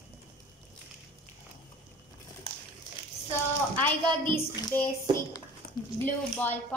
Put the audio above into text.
So I got this basic blue ballpoint.